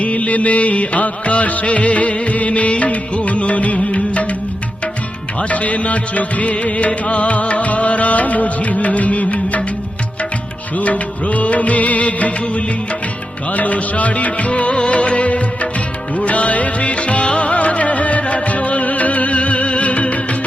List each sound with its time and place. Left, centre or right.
0.0 s music: left
5.4 s music: left
10.8 s music of bollywood: left
13.5 s music: left